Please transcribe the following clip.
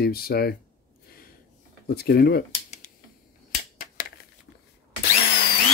So let's get into it.